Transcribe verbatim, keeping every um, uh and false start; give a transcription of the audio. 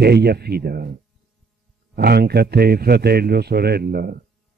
Egli affida. Anche a te, fratello, sorella.